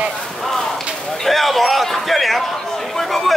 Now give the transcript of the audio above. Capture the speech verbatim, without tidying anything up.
哎呀，无啊，一只尔，买阁买。